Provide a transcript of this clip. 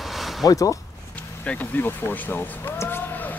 Mooi toch? Kijk of die wat voorstelt.